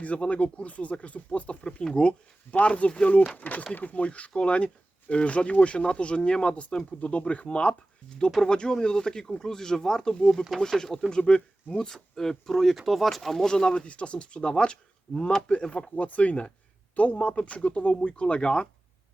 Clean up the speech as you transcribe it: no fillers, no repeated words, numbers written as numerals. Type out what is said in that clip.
Realizowanego kursu z zakresu podstaw preppingu. Bardzo wielu uczestników moich szkoleń żaliło się na to, że nie ma dostępu do dobrych map. Doprowadziło mnie to do takiej konkluzji, że warto byłoby pomyśleć o tym, żeby móc projektować, a może nawet i z czasem sprzedawać mapy ewakuacyjne. Tą mapę przygotował mój kolega.